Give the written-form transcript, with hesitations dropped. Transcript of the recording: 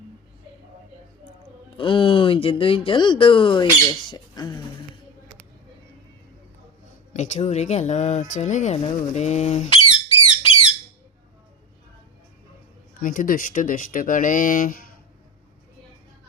ওই যে দুইজন দুই দেশে। মিঠু উড়ে গেল, চলে গেল উড়ে। মিঠু দুষ্ট দুষ্ট করে।